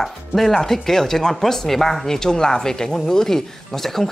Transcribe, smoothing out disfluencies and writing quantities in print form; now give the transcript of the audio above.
Đây là thiết kế ở trên OnePlus 13. Nhìn chung là về cái ngôn ngữ thì nó sẽ không.